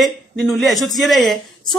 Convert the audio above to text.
Nínú ilé ẹ̀, ṣó ti yé bẹ́ẹ̀ yẹn? So.